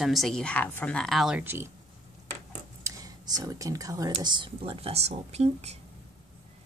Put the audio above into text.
That you have from that allergy. So we can color this blood vessel pink.